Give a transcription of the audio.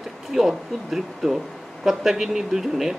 কি অদ্ভুত দৃপ্ত কর্তাগিন্নি দুজনের।